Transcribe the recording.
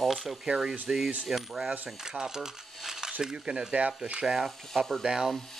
Also carries these in brass and copper, so you can adapt a shaft up or down.